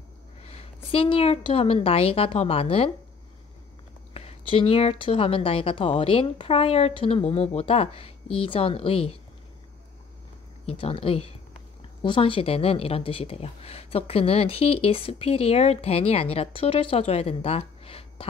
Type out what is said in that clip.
Senior to 하면 나이가 더 많은, junior to 하면 나이가 더 어린, prior to는 뭐뭐보다 이전의, 이전의, 우선시되는 이런 뜻이 돼요. 그래서 그는 he is superior than이 아니라 to를 써줘야 된다.